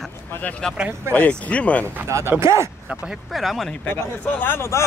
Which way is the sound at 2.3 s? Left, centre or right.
Right.